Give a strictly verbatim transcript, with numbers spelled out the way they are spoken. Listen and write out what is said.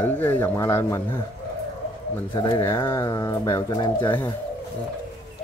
Thử cái dòng A mình ha, mình sẽ để rẻ bèo cho anh em chơi ha.